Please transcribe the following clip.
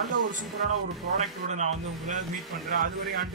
நல்ல ஒரு சூப்பரான ஒரு ப்ராடக்ட்டோட நான் வந்து உங்களை மீட் பண்ணுறேன். அதுவரை.